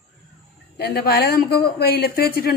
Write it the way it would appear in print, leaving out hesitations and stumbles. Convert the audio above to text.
ദന്തപാല നമുക്ക് വെയിലത്ത് വെച്ചിട്ടുണ്ട്.